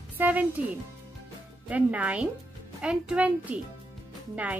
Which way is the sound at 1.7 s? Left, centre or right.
Centre.